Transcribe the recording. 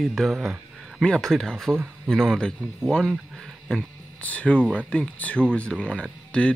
I played Alpha, you know, like 1 and 2. I think 2 is the one I did.